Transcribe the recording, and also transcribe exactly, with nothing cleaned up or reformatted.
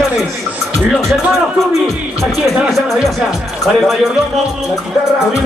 Los hermanos Cubi, aquí está la maravillosa para el mayordomo. La guitarra.